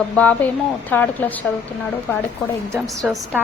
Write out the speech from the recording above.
బాబు ఏమో third class చదువుతున్నాడు, వాడికి కూడా ఎగ్జామ్స్ స్టార్ట్.